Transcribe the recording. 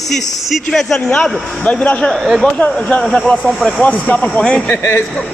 Se tiver desalinhado, vai virar igual ejaculação precoce, escapa corrente.